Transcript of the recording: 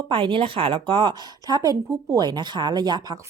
ไปนี่แหละค่ะ แล้วก็ถ้าเป็นผู้ป่วยนะคะ ระยะพัก